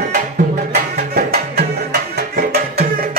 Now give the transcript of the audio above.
(no speech)